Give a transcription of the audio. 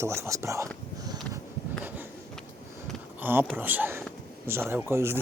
To łatwa sprawa. O proszę, żarełko już.